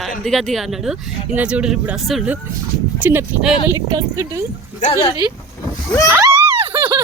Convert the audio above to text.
దిగా దిగా అన్నాడు. ఇంకా చూడు, ఇప్పుడు వస్తుండు, చిన్న పిల్లల లెక్క వస్తుండు చూడుర్రి.